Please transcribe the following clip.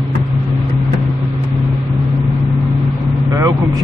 Ook.